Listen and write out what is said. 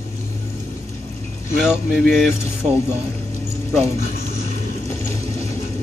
Well, maybe I have to fall down. Probably.